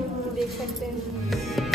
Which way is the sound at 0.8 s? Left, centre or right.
Centre.